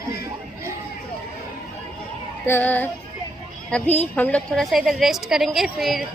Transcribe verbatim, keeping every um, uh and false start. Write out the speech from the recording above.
तो अभी हम लोग थोड़ा सा इधर रेस्ट करेंगे, फिर।